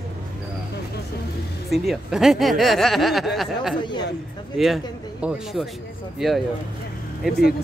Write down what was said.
Yeah. Si ndio? Yeah. Oh, sure. Yeah. Maybe.